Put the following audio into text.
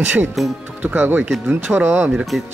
굉장히 독특하고 이렇게 눈처럼 이렇게.